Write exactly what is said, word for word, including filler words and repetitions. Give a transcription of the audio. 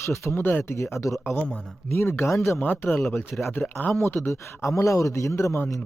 ಸಮುದಾಯತಿಗೆ ಅದರ ಅವಮಾನ. ನೀನು ಗಾಂಜಾ ಮಾತ್ರ ಅಲ್ಲ ಬಲ್ಚಿರೆ, ಆದ್ರೆ ಆ ಮೋತದ ಅಮಲಾವರದ ಎಂದ್ರಮಾ ನೀನು.